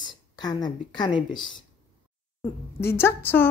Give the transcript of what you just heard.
Cannabis. The doctor.